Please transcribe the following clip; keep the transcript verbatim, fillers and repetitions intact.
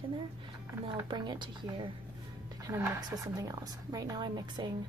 In there, and then I'll bring it to here to kind of mix with something else. Right now I'm mixing.